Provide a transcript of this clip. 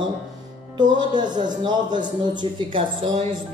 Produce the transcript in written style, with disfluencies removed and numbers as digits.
Todas as novas notificações.